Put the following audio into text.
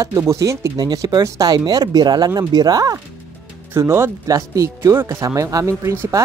At lubusin, tignan nyo si first timer, bira lang ng bira. Sunod, class picture kasama yung aming principal.